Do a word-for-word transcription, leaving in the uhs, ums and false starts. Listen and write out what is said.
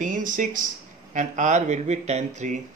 six and R will be ten three.